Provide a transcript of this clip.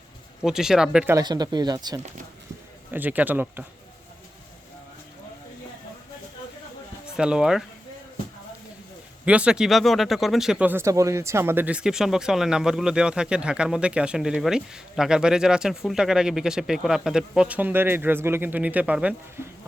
25-এর update কালেকশনটা পেয়ে যাচ্ছেন। এই যে ক্যাটালগটা, সালোয়ার। ভিউয়ার্সরা কীভাবে অর্ডারটা করবেন সেই প্রসেসটা বলে দিচ্ছি। আমাদের ডিসক্রিপশন বক্সে অনলাইন নাম্বারগুলো দেওয়া থাকে। ঢাকার মধ্যে cash on delivery, ঢাকার বাইরে যারা আছেন ফুল টাকার আগে বিকাশে পে করে আপনাদের পছন্দের এই ড্রেসগুলো কিন্তু নিতে পারবেন।